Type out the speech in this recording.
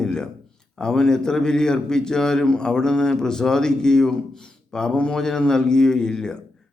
അവൻ എത്ര ബലി അർപ്പിച്ചാലും അവിടുന്ന് പ്രസാദിക്കുകയോ പാപമോചനം നൽകുകയോ ഇല്ല.